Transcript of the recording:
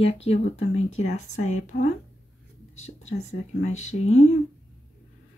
E aqui eu vou também tirar a sépala. Deixa eu trazer aqui mais cheinho.